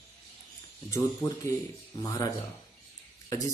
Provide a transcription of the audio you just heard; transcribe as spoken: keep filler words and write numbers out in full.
जोधपुर के महाराजा अजीत।